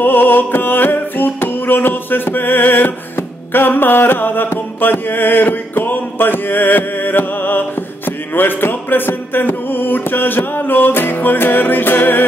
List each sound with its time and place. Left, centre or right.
0.0 s music: left